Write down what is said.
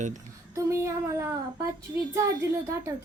तुम्ही आम्हाला पाचवीत झाड दिलं होतं, आठवतं?